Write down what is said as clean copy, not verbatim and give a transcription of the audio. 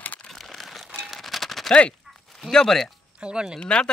ஏய் இங்கே பாரு. அங்கே ஒன்று. என்ன?